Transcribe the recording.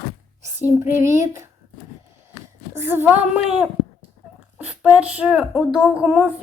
Всім привіт! З вами вперше у довгому.